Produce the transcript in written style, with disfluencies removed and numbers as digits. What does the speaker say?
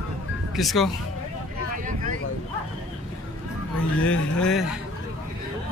किसको? ये है।